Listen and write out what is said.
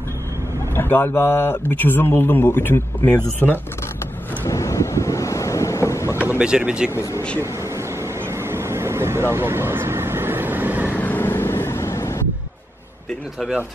Galiba bir çözüm buldum bu ütü mevzusuna. Bakalım becerebilecek miyiz bu işi? Önlemleri almam lazım. Benim de tabii artık.